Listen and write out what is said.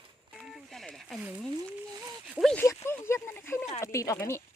มันดูจังไหนล่ะ อันนี้นี่นี่อุ้ยเหยียบนี่เหยียบนั่นนะใครแม่เอาตีนออกแล้วนี่